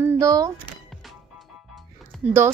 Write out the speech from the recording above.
2